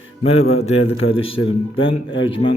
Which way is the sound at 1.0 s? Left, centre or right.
Left.